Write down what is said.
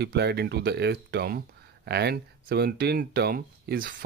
Multiplied into the 8th term and 17th term is.